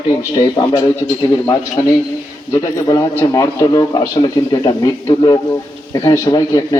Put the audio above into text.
Step. আমরা রয়েছি পৃথিবীর মাঝখানে, যেটাকে বলা হচ্ছে মর্তলোক, আসলে কিন্তু এটা মৃত্যুলোক। এখানে সবাইকে এক না।